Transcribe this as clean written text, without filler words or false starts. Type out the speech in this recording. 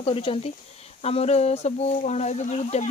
କରୁଛନ୍ତି। ଆମର ସବୁ କ'ଣ ଏବେ ବହୁତ।